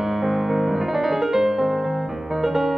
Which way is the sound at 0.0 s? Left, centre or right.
Centre.